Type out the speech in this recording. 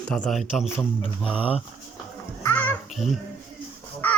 Tata, i tam są dwa. Leki.